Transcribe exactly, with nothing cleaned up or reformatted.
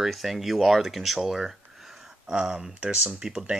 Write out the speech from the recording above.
Everything. You are the controller. Um, there's some people